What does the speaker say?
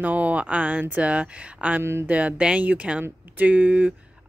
And then you can do.